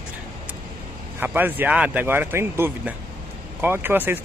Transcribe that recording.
Rapaziada, agora eu tô em dúvida. Qual que vocês